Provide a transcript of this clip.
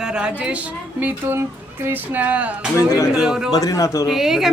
ರಾಜೇಶ್, ಮಿಥುನ್, ಕೃಷ್ಣ, ಗೋವಿಂದ್ ಅವರು ಬದ್ರಿನಾಥ್ ಅವರು. ಹೇಗೆ.